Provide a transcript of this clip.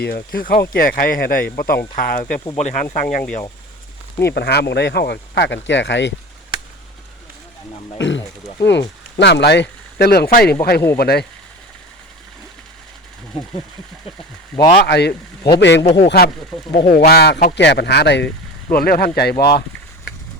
คือเขาแก้ไขให้ได้บ่ต้องท่าแต่ผู้บริหารสั่งอย่างเดียว มีปัญหาหม่องใดเฮาก็พากันแก้ไข น้ำไหลใส่สะดวก น้ำไหล แต่เรื่องไฟนี่บ่ใคร่ฮู้ปานใด บ่ ไอ้ผมเองบ่ฮู้ครับ บ่ฮู้ว่าเขาแก้ปัญหาได้รวดเร็วทันใจบ่